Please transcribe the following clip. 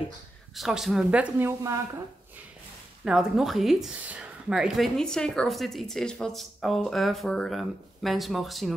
Straks even mijn bed opnieuw opmaken. Nou had ik nog iets. Maar ik weet niet zeker of dit iets is wat al voor mensen mogen zien.